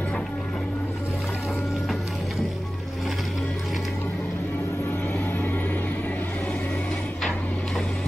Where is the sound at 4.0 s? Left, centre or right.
Left.